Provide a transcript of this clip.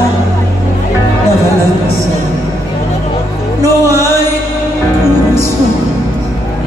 La balanza, no hay corazón.